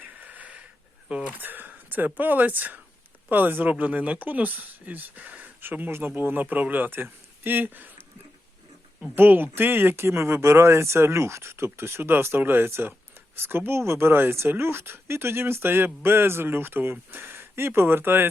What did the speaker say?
От. Це палець. Палець зроблений на конус, щоб можна було направляти. І болти, якими вибирається люфт. Тобто сюди вставляється скобу, вибирається люфт, і тоді він стає безлюфтовим. І повертається.